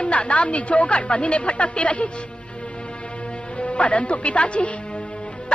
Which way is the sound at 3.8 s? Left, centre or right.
Left.